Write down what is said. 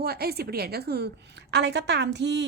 วยเอ้ย10เหรียญก็คือ อะไรก็ตามที่